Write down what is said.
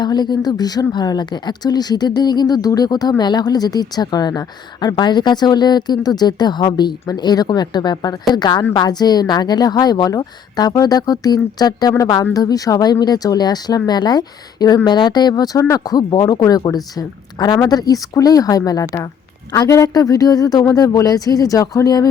হলে কিন্তু ভীষণ ভালো লাগে। অ্যাকচুয়ালি শীতের দিনে কিন্তু দূরে কোথাও মেলা হলে যেতে ইচ্ছা করে না, আর বাড়ির কাছে হলে কিন্তু যেতে হবেই, মানে এরকম একটা ব্যাপার। এর গান বাজে না গেলে হয় বলো। তারপরে দেখো 3-4টে আমরা বান্ধবী সবাই মিলে চলে আসলাম মেলায়। এবার মেলাটা এবছর না খুব বড় করে করেছে, আর আমাদের স্কুলেই হয় মেলাটা। আগের একটা ভিডিওতে তোমাদের বলেছি যে যখনই আমি